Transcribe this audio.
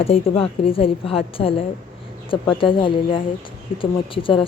आता इथे भाकरी झाली, भात झाला आहे, चपात्या झालेल्या आहेत. इथे मच्छीचा रस्सा.